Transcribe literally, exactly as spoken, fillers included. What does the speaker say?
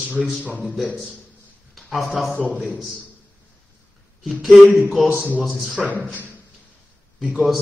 Raised from the dead after four days. He came because he was his friend, because.